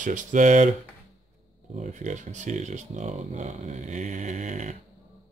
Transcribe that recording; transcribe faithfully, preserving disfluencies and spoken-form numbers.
Just there. Don't know if you guys can see it, just no, no. Yeah.